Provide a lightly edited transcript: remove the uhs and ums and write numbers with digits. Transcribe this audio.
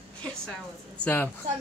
Yes, I was. Sam.